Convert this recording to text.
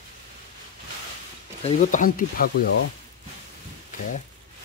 자, 이것도 한 띠 파고요. 이렇게.